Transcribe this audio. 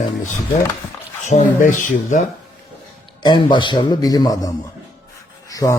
Önemlisi de son 5 yılda en başarılı bilim adamı. Şu an.